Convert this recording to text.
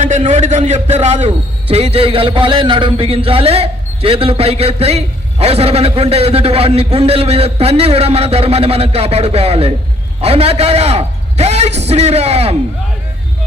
అంటే నోటితో చెప్తే రాదు, చేయి చేయి కలపాలి, నడుం బిగించాలి, చేతులు పైకెత్తాయి. అవసరం అనుకుంటే ఎదుటి వాడిని గుండెల మీద తన్ని కూడా మన ధర్మాన్ని మనం కాపాడుకోవాలి. అవునా కాదా? జై శ్రీరామ్.